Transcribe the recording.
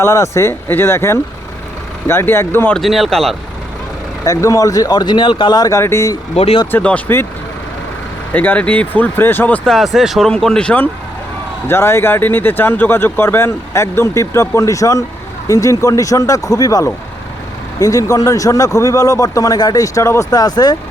Colour আছে। এই যে দেখেন, গাড়িটি একদম অরিজিনাল কালার, একদম অরিজিনাল কালার। গাড়িটি বডি হচ্ছে 10 ফিট। এই গাড়িটি ফুল ফ্রেশ অবস্থায় আছে, শোরুম কন্ডিশন। যারা এই গাড়িটি নিতে চান যোগাযোগ করবেন। একদম tiptop condition. Engine কন্ডিশনটা খুবই ভালো, ইঞ্জিন কন্ডিশনটা খুবই ভালো। বর্তমানে গাড়িটা স্টার্ট অবস্থায় আছে।